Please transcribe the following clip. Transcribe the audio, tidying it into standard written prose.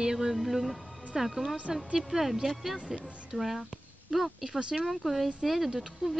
Bloom. Ça commence un petit peu à bien faire cette histoire. Bon, il faut absolument qu'on essaie de trouver.